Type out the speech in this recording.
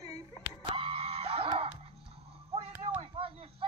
What are you doing?